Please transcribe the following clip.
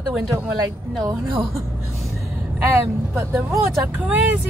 The window and we're like, no, no. But the roads are crazy.